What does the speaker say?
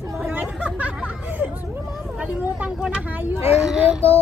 Kalimutan ko na, hayo. And we'll go.